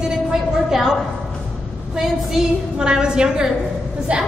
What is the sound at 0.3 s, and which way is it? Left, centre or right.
Speech, centre.